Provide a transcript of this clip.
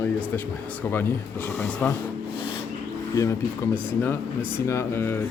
No i jesteśmy schowani, proszę Państwa. Pijemy piwko Messina. Messina.